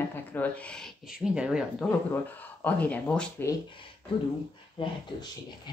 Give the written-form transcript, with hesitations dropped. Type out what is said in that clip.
Ünnepekről, és minden olyan dologról, amire most még tudunk lehetőségeket.